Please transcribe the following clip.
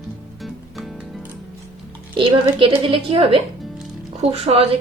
এইভাবে কেটে দিলে কি হবে, খুব সহজে।